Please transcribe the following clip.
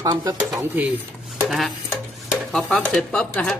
ปั๊มสักสองทีนะฮะ พอปั๊มเสร็จปั๊บนะฮะ